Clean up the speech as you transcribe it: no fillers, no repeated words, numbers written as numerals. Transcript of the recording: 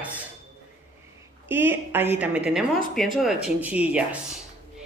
Y allí también tenemos pienso de chinchillas.